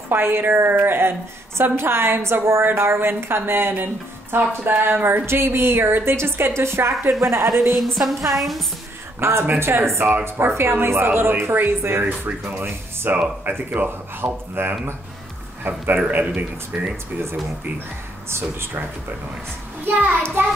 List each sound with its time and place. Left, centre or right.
0.1 s a woman's voice: right
7.7 s a sound: centre
9.2 s a woman's voice: right
13.1 s a woman's voice: right
16.9 s a woman's voice: right
19.8 s a child's voice: right